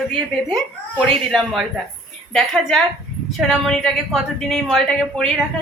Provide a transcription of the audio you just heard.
দিয়ে বেঁধে পরিয়ে দিলাম মলটা। দেখা যাক সোনামণিটাকে কতদিন এই মলটাকে পরিয়ে রাখা।